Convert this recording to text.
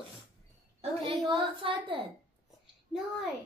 Okay, go outside then. No.